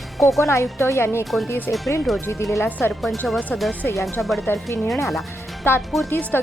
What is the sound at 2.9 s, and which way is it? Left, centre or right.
Speech, centre.